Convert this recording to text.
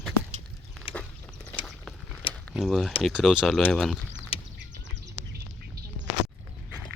हे बघा, इकडं चालू आहे बांधकाम.